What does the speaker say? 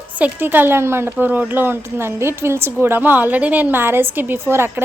శక్తి కళ్యాణ్ మండపం రోడ్లో ఉంటుందండి ట్విల్స్ గూడెం. ఆల్రెడీ నేను మ్యారేజ్కి బిఫోర్ అక్కడే.